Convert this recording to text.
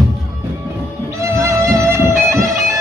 (no speech)